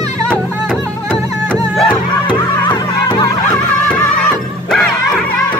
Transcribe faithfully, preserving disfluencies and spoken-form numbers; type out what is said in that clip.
(no speech)